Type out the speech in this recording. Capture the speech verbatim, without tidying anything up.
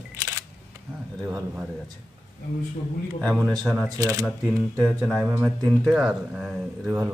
হ্যাঁ, রিভলভারে আছে। অ্যামুনেশন আছে আপনার তিনটে হচ্ছে নাইন এমএমের তিনটে আর রিভলভার।